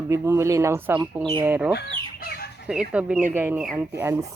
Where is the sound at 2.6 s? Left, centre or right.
Centre.